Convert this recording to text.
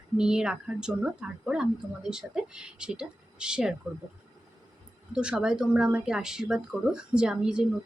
নিয়ে রাখার জন্য, তারপরে আমি তোমাদের সাথে সেটা শেয়ার করব। তো সবাই তোমরা আমাকে আশীর্বাদ করো যে আমি যে নতুন।